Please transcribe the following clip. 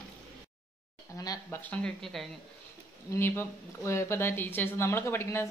അങ്ങനെ ഭക്ഷണം കഴിക്കൽ കഴിഞ്ഞു. ഇനിയിപ്പം ഇപ്പം ഇതാ ടീച്ചേഴ്സ്, നമ്മളൊക്കെ പഠിക്കുന്ന.